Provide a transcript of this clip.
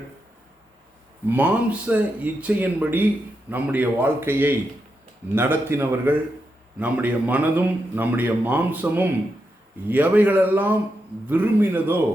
மாம்ச இச்சையின்படி நம்முடைய வாழ்க்கையை நடத்தினவர்கள். நம்முடைய மனதும் நம்முடைய மாம்சமும் எவைகளெல்லாம் விரும்பினதோ.